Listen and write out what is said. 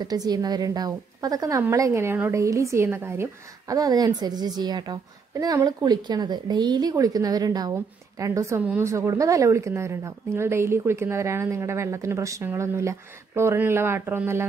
ചെയ്യുന്നവരുണ്ടാവും. അപ്പോൾ അതൊക്കെ നമ്മളെങ്ങനെയാണോ ഡെയിലി ചെയ്യുന്ന കാര്യം അത് അതിനനുസരിച്ച് ചെയ്യാം കേട്ടോ. പിന്നെ നമ്മൾ കുളിക്കണത് ഡെയിലി കുളിക്കുന്നവരുണ്ടാവും, 2 ദിവസം 3 ദിവസം കൂടുമ്പോൾ തല കുളിക്കുന്നവരുണ്ടാവും. നിങ്ങൾ ഡെയിലി കുളിക്കുന്നവരാണ്, നിങ്ങളുടെ വെള്ളത്തിന് പ്രശ്നങ്ങളൊന്നുമില്ല, ക്ലോറിനുള്ള വാട്ടറൊന്നുമല്ല.